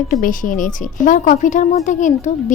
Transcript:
একটু বেশি এনেছি। এবার কফিটার মধ্যে কিন্তু